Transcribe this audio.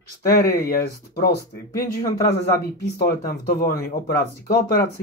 4 jest prosty. 50 razy zabij pistoletem w dowolnej operacji kooperacyjnej.